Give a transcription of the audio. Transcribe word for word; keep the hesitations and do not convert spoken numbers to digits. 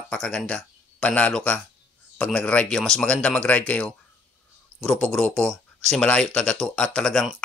Napakaganda. Panalo ka pag nag-ride kayo. Mas maganda mag-ride kayo grupo-grupo kasi malayo talaga to at talagang.